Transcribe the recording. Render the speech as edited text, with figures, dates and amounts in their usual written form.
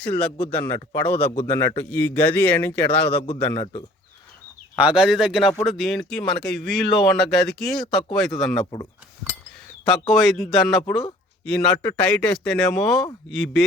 తగ్గుద్ది అన్నట్టు, పొడవు తగ్గుద్ది అన్నట్టు, ఈ గది ఏ నుంచి ఎడదాకా తగ్గుద్ది అన్నట్టు. ఆ గది తగ్గినప్పుడు దీనికి మనకి వీల్లో ఉన్న గదికి తక్కువ అవుతుంది అన్నప్పుడు, తక్కువ అవుతుంది అన్నప్పుడు ఈ నట్టు టైట్ వేస్తేనేమో ఈ.